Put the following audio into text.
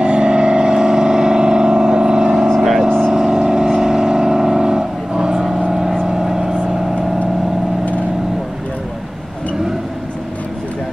All right.